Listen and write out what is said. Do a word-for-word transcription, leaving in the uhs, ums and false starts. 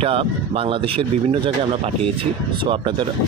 এটা বাংলাদেশের বিভিন্ন জায়গায় আমরা পাঠিয়েছি। সো আপনাদের।